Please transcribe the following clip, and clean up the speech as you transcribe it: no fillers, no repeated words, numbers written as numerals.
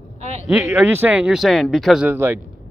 You're saying because of like